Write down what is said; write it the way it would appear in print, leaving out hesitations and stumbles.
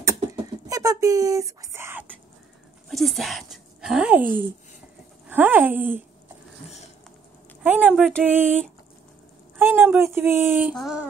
Hey puppies, what's that? What is that? Hi. Hi. Hi, number three. Hi, number three.